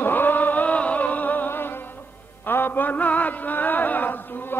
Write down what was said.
हो अब ना।